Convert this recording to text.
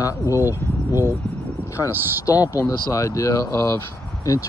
We'll kind of stomp on this idea of